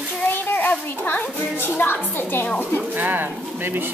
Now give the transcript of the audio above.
Refrigerator every time she knocks it down. Ah, maybe she.